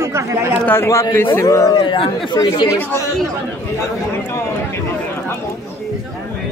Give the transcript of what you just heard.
Estás guapísima. Sí.